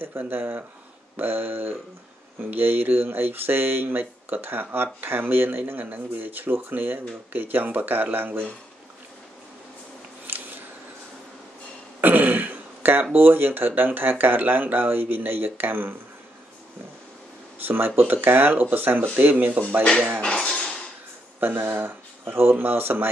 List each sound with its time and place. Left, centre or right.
0.3 s speech: right
10.2 s a sound: right
12.0 s throat clearing: right
13.1 s speech: right
17.6 s speech: right
19.1 s speech: right
20.3 s a sound: centre
21.4 s speech: right